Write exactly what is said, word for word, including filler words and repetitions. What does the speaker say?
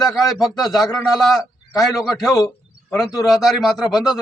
संध्याकाळी फक्त जागरणाला काही लोक ठेवू, परंतु रहदारी मात्र बंदच.